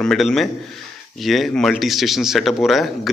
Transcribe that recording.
Middle में ये multi station setup हो रहा है।